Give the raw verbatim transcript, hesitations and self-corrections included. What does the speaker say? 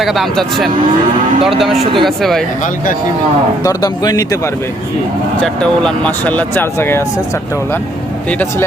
টাকা দাম চাচ্ছেন, দরদামের সুযোগ আছে ভাই? হালকা সীমিত। দরদাম করে নিতে পারবে। চারটা ওলান মাশাল্লাহ চার জায়গায় আছে চারটা ওলান। তো এটা ছিল।